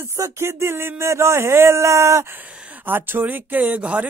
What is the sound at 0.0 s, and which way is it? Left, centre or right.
Speech, right.